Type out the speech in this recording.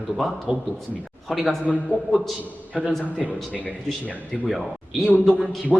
강도가 더욱 높습니다. 허리 가슴은 꼿꼿이 펴준 상태로 진행을 해주시면 되고요. 이 운동은 기본